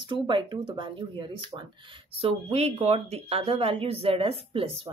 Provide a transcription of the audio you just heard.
2 by 2, the value here is 1. So we got the other value z as plus 1.